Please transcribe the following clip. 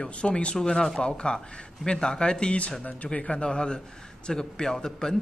有说明书跟它的保卡，里面打开第一层呢，你就可以看到它的这个表的本。